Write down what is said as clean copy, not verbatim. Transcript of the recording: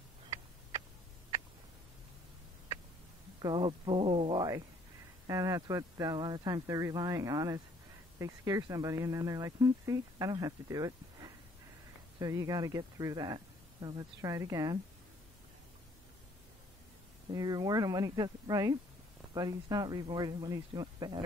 Good boy. And that's what a lot of times they're relying on, is they scare somebody and then they're like, see, I don't have to do it. So you got to get through that. So let's try it again. So you reward him when he does it right, but he's not rewarded when he's doing it bad.